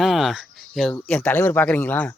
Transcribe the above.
என் தலைவர் பார்க்குறீங்களா?